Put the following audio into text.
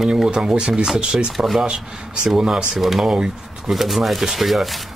У него там 86 продаж всего-навсего, но вы как знаете, что я